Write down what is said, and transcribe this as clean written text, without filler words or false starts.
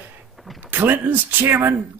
Clinton's chairman.